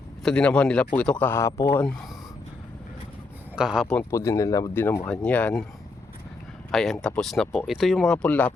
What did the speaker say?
Ito, dinamuhan nila po ito kahapon. Kahapon po din nila dinamuhan yan. Ayan, tapos na po. Ito yung mga punla.